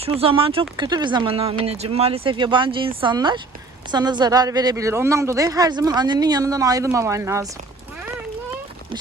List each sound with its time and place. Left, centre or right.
0.0 s speech: centre